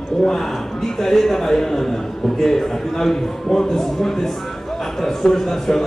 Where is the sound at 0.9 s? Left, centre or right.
Centre.